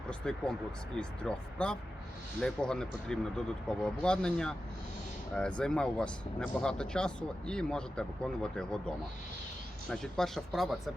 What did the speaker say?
Простий комплекс із трьох вправ, для якого не потрібно додаткове обладнання, займе у вас небагато часу і можете виконувати його вдома. Значить, перша вправа — це